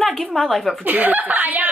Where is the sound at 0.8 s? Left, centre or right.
Right.